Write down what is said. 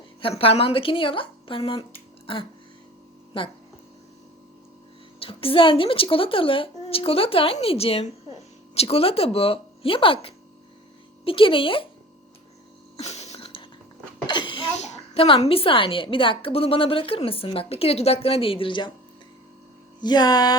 Sen parmağındakini yala. Parmağın. Ah. Bak. Çok güzel değil mi? Çikolatalı. Çikolata anneciğim. Çikolata bu. Ye bak. Bir kere ye. Tamam, bir saniye. Bir dakika. Bunu bana bırakır mısın? Bak, bir kere dudaklarına değdireceğim. Ya.